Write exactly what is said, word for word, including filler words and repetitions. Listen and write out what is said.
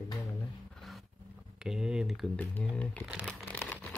Guntingnya mana? Oke, ini guntingnya kita.